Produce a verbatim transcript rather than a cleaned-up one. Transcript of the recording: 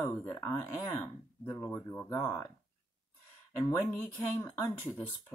That I am the Lord your God. And when ye came unto this